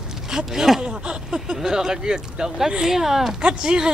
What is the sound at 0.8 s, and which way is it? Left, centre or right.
Speech, centre.